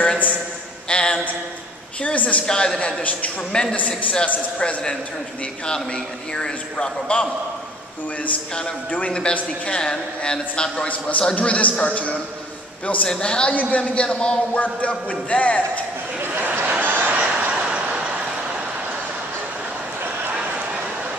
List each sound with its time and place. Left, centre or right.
0.8 s a sound: centre
2.0 s a man's voice: left
2.4 s a man's voice: centre
3.0 s a man's voice: left
3.5 s a man's voice: centre
6.3 s a man's voice: centre
9.1 s a man's voice: centre
16.3 s a sound: right